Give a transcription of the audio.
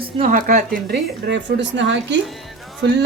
ಹಾಕತ್ತೀನಿ ರೀ. ಡ್ರೈ ಫ್ರೂಟ್ಸ್ನ ಹಾಕಿ ಫುಲ್.